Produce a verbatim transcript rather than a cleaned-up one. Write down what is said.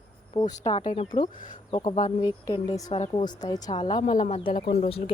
పువ్వు స్టార్ట్ అయినప్పుడు ఒక one week ten days వరకు వస్తాయి చాలా. మళ్ళీ మధ్యలో కొన్ని రోజులు.